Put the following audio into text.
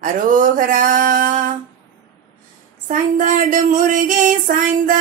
அரோகரா. சாய்ந்தாடு முருகே சாய்ந்த.